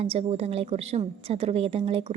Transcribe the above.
പഞ്ചഭൂതങ്ങളെക്കുറിച്ചും ചതുർവേദങ്ങളെക്കുറിച്ചും.